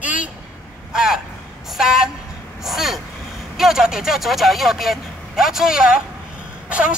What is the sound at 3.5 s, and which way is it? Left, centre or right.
Speech, centre.